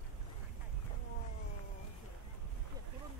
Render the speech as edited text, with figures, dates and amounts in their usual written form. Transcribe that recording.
와, 야, 그런.